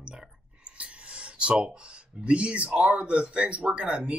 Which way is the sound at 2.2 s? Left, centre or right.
Right.